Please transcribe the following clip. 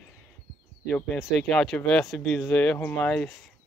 E eu pensei que ela tivesse bezerro, mas.